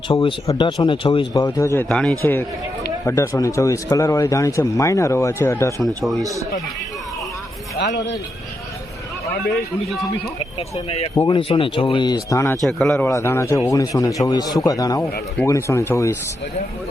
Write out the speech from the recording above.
26, 1826 ભાવ થયો છે. ધાણી છે 1826, કલરવાળી ધાણી છે, માઇનર રવા છે, 1826. 1926 ધાણા છે, કલરવાળા ધાણા છે, 1926, સૂકા ધાણા 1926.